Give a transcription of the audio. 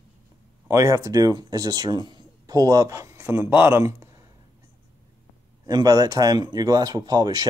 All you have to do is just pull up from the bottom, and by that time your glass will probably